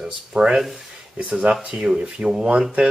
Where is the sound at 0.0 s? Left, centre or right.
Centre.